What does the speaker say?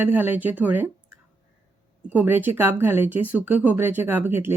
घालायचे थोडे खोबऱ्याचे काप घालायचे, सुके खोबऱ्याचे काप घेतले.